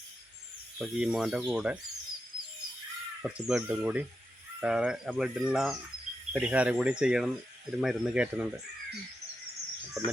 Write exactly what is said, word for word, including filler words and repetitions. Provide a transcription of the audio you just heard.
അപ്പോൾ കീമോൻ്റെ കൂടെ കുറച്ച് ബ്ലഡും കൂടി, വേറെ ആ ബ്ലഡിനുള്ള പരിഹാരം കൂടി ചെയ്യണം. ഒരു മരുന്ന് കയറ്റുന്നുണ്ട്. അപ്പം.